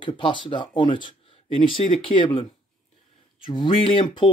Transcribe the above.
Capacitor on it. And you see the cabling. It's really important.